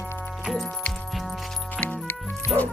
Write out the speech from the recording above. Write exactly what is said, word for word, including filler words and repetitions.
Ibu.